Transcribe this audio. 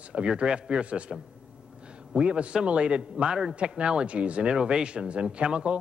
Of your draft beer system. We have assimilated modern technologies and innovations in chemical,